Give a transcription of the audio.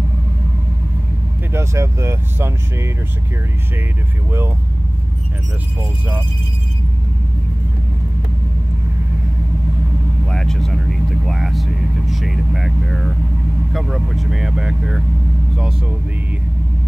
It does have the sunshade or security shade, if you will, and this pulls up, latches underneath the glass so you can shade it back there, cover up what you may have back there. There's also the